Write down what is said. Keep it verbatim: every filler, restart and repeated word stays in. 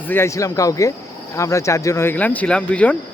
চাইছিলাম কাউকে, আমরা চারজন হয়ে গেলাম, ছিলাম দুজন।